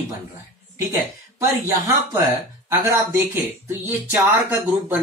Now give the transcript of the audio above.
बन रहा है, ठीक है। पर यहां पर अगर आप देखें तो ये 4 का ग्रुप बन